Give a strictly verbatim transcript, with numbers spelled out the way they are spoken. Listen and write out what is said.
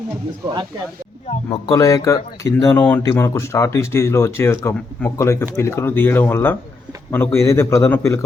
మొక్కల యొక్క కిందన వంటి మనకు స్టార్టింగ్ స్టేజ్లో వచ్చే యొక్క మొక్కల యొక్క పిలకను తీయడం వల్ల మనకు ఏదైతే ప్రధాన పిలక.